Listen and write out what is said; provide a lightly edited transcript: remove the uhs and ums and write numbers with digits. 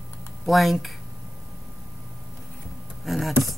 Blank. And that's